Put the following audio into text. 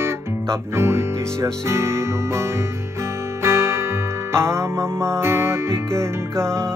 Tapno iti siasinoman a mamati kenka.